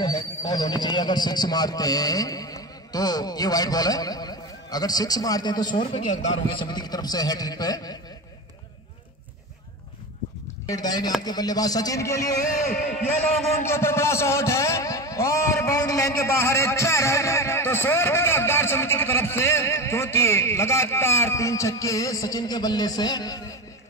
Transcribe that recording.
Ball होनी चाहिए। अगर सिक्स मारते हैं तो ये व्हाइट बॉल है, अगर सिक्स मारते हैं तो 100 रुपए के हकदार होंगे समिति की तरफ से हैट्रिक पे। दाहिने हाथ के बल्लेबाज सचिन के लिए ये लोग उनके ऊपर बड़ा शॉट है और बाउंड्री लाइन के बाहर है 6 रन। तो 100 रुपए के हकदार समिति की तरफ से, क्योंकि लगातार 3 छक्के सचिन के बल्ले से।